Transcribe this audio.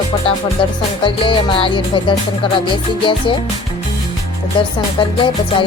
ફટાફટ દર્શન કરી લે. અમારા આર્યનભાઈ દર્શન કરવા બેસી ગયા છે, તો દર્શન કરી લે પછી.